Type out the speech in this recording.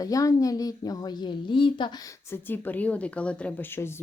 Стояння літнього, є літа, це ті періоди, коли треба щось.